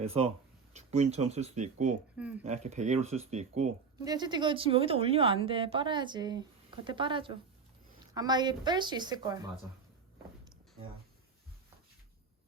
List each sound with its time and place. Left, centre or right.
0.0 s speech: right
2.1 s speech: centre
2.4 s speech: right